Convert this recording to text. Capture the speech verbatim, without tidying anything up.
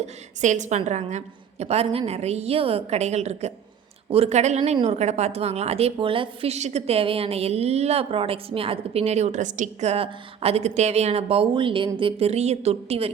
Sales பண்ணுறாங்க. இங்கே பாருங்கள், நிறைய கடைகள் இருக்குது. ஒரு கடை இல்லைன்னா இன்னொரு கடை பார்த்து வாங்கலாம். அதே போல் ஃபிஷ்ஷுக்கு தேவையான எல்லா ப்ராடக்ட்ஸுமே, அதுக்கு பின்னாடி ஒட்டுற ஸ்டிக்கர், அதுக்கு தேவையான பவுல்லேருந்து பெரிய தொட்டி வரைக்கும்.